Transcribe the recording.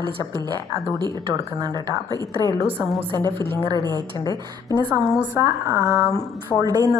മല്ലിച്ചപ്പില്ലേ അതുകൂടി ഇട്ട് കൊടുക്കുന്നുണ്ട് കേട്ടോ. അപ്പോൾ ഇത്രയേ ഉള്ളൂ, സമൂസേന്റെ ഫില്ലിങ് റെഡി ആയിട്ടുണ്ട്. പിന്നെ സമൂസ ഫോൾഡ് ചെയ്യുന്ന.